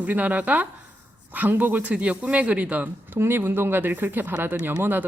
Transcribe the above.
우리나라가 광복을 드디어 꿈에 그리던 독립운동가들이 그렇게 바라던 염원하던.